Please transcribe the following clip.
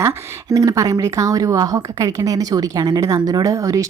എന്നിങ്ങനെ പറയുമ്പോഴേക്കും ആ ഒരു വിവാഹമൊക്കെ കഴിക്കേണ്ടതെന്ന് ചോദിക്കുകയാണ്. എന്നിട്ട് നന്ദുനോട് ഒരു